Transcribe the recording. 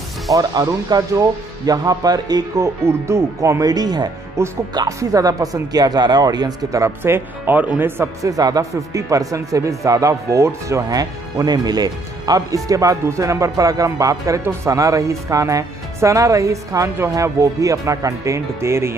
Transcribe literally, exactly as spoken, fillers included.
और अरुण का जो यहाँ पर एक उर्दू कॉमेडी है उसको काफ़ी ज़्यादा पसंद किया जा रहा है ऑडियंस की तरफ से और उन्हें सबसे ज़्यादा पचास परसेंट से भी ज़्यादा वोट्स जो हैं उन्हें मिले। अब इसके बाद दूसरे नंबर पर अगर हम बात करें तो सना रईस खान है। सना रईस खान जो है वो भी अपना कंटेंट दे रही हैं।